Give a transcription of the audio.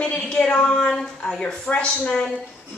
To get on, you're a freshman.